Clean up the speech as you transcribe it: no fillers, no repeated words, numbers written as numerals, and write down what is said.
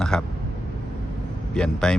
นะครับ เปลี่ยนไป